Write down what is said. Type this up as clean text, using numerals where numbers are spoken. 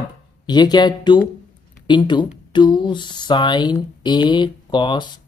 ये क्या है, 2 into 2 sine A cos।